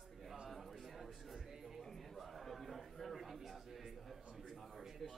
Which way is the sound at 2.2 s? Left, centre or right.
Centre.